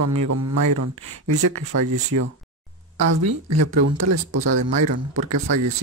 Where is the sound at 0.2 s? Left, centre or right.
Right.